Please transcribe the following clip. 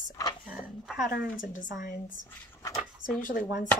and patterns and designs. So usually one